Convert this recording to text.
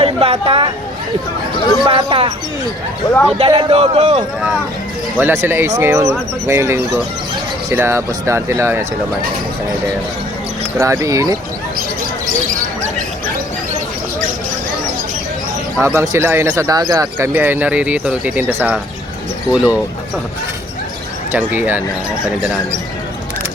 Yung bata. Yung bata. May dala lobo. Yan. Wala sila Ace ngayon, ngayong linggo. Sila Boss Dante lang, yan sila Mike, sa Hilera. Grabe init. Habang sila ay nasa dagat, kami ay naririto nagtitinda sa Kulo. Tianggian na paninda namin.